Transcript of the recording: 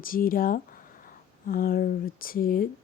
জিরা আর হচ্ছে।